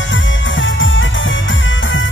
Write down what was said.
(no speech)